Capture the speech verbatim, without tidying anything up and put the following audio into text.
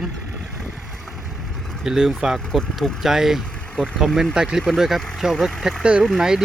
อย่าลืมฝากกดถูกใจกดคอมเมนต์ใต้คลิปกันด้วยครับ ชอบรถแทรกเตอร์รุ่นไหน